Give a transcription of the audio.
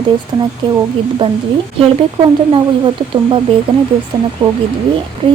ದೇವಸ್ಥಾನಕ್ಕೆ ಹೋಗಿದ್ದು ಬಂದ್ವಿ. ಹೇಳಬೇಕು ಅಂದರೆ ನಾವು ಇವತ್ತು ತುಂಬ ಬೇಗನೆ ದೇವಸ್ಥಾನಕ್ಕೆ ಹೋಗಿದ್ವಿ. ಫ್ರೀ.